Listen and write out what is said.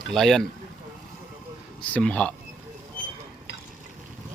Lion Simha.